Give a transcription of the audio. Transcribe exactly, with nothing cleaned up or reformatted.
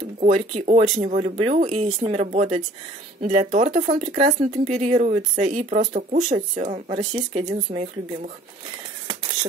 Горький, очень его люблю, и с ним работать для тортов он прекрасно темперируется, и просто кушать, российский один из моих любимых.